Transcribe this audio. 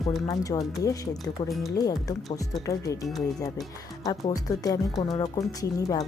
পরিমাণ জল দিয়ে সেদ্ধ করে নিলেই একদম পোস্তটা রেডি হয়ে যাবে। আর পোস্ততে আমি কোনো রকম চিনি ব্যবহার